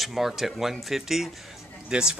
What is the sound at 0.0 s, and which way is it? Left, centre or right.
Speech, centre.